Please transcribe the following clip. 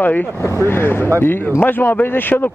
Aí. Firmeza. E mais uma vez deixando